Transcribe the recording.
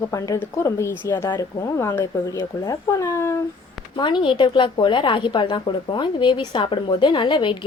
பண்ணுறதுக்கும் ரொம்ப ஈஸியாக தான் இருக்கும். வாங்க இப்போ வீடியோக்குள்ளே போகலாம். மார்னிங் 8 o'clock போல் ராகி பால் தான் கொடுப்போம். இந்த பேபி சாப்பிடும்போது நல்ல வெயிட்.